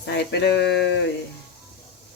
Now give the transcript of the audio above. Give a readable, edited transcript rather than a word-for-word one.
ใส่ไปเลย